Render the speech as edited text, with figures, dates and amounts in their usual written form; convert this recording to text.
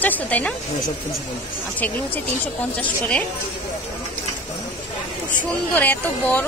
তাই না? হ্যাঁ, সব 350। আচ্ছা, এগুলো হচ্ছে 350 করে। খুব সুন্দর, এত বড়।